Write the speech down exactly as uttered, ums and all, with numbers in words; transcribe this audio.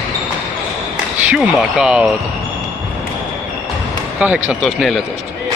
Jumakauta. kahdeksantoista neljätoista.